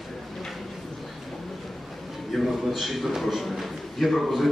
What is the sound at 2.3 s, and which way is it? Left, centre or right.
A man's voice, centre.